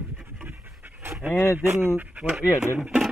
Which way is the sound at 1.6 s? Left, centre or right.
Right.